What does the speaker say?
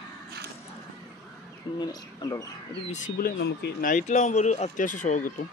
ഇങ്ങനെ കണ്ടോ, ഒരു വിസിബിൾ നമുക്ക് നൈറ്റിലാവുമ്പോൾ ഒരു അത്യാവശ്യം ഷോ കിട്ടും.